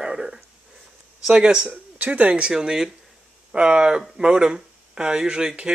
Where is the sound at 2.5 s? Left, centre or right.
Centre.